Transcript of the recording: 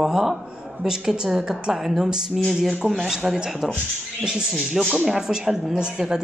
باش كتطلع عندهم السمية ديالكم معاش غادي تحضروا، باش يسجلوكم يعرفوا شحال الناس اللي غادي.